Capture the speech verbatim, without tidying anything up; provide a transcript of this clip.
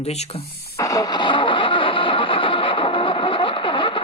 Дичка.